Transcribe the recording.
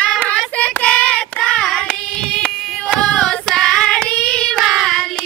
हंस के ताली ओ साड़ी वाली।